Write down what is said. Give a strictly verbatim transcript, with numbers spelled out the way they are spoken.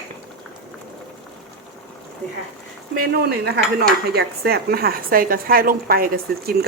นี่ค่ะ เมนูนี้นะคะพี่น้องถ้าอยากแซ่บนะคะ ใส่กระชายลงไปก็สิกิน